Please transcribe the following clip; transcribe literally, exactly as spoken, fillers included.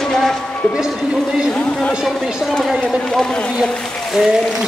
De beste vier van deze groep gaan we zo meteen samen rijden met die andere vier. En die